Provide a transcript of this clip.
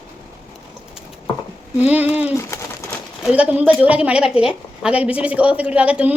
ಈಗ ತುಂಬ ಜೋರಾಗಿ ಮಳೆ ಬರ್ತಿದೆ. ಹಾಗಾಗಿ ಬಿಸಿ ಬಿಸಿ ಕಾಫಿ ಕುಡಿಯುವಾಗ ತುಂಬ.